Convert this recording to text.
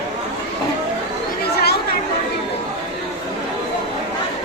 তুমি যাও, তারপর।